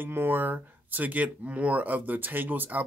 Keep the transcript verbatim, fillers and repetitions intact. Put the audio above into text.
More to get more of the tangles out.